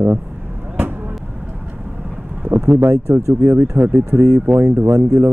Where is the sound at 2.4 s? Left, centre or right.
Right.